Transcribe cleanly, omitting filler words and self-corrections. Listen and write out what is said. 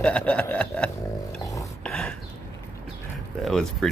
That was pretty.